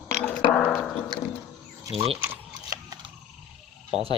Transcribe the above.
นี้ ป๋องใส่